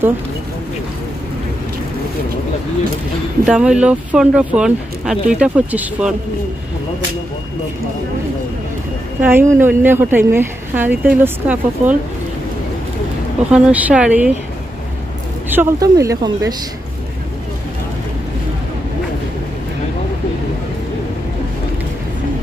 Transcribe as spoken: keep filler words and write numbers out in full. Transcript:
তো দাম হইল পনেরো পন আর দুইটা পঁচিশ পন। তাই মানে অন্য এক টাইমে। আর এটা হইল স্কার্ফ অকল, ওখানে শাড়ি সকল তো মিলে কম বেশ।